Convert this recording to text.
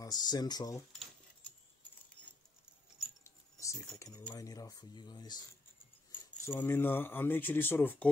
Central. Let's see if I can line it up for you guys. So I mean, I'm actually sort of